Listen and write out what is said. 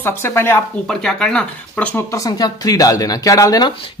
सबसे पहले आप ऊपर क्या करना, प्रश्नोत्तर संख्या 3 डाल देना। क्या डाल देना?